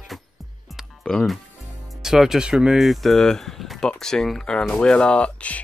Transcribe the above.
Boom. So I've just removed the boxing around the wheel arch.